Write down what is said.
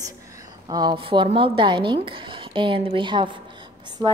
Formal dining, and we have